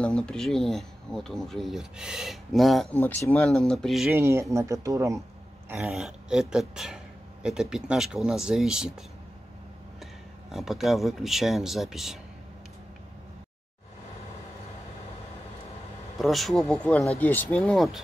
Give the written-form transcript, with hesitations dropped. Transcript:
Напряжении, вот он уже идет, на максимальном напряжении, на котором эта пятнашка у нас зависит. А пока выключаем запись. Прошло буквально 10 минут.